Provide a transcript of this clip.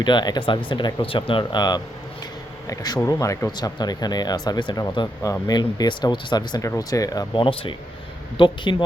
দুইটা, একটা service centre, একটা হচ্ছে আপনার একটা শোরুম, আর একটা হচ্ছে আপনার এখানে সার্ভিস সেন্টার। মতো মেন বেসটা হচ্ছে সার্ভিস সেন্টার হচ্ছে বনশ্রী, দক্ষিণ।